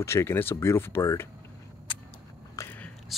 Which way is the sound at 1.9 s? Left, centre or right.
Left.